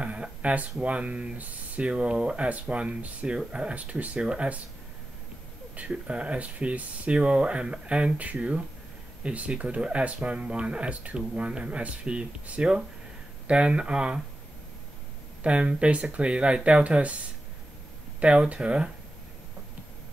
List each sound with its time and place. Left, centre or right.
0.0 s speech: right
5.8 s speech: right
15.4 s speech: right
18.2 s speech: right